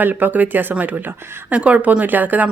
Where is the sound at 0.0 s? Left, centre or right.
Right.